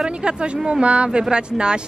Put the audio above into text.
Weronika coś mu ma wybrać na